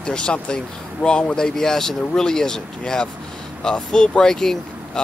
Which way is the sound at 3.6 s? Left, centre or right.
Centre.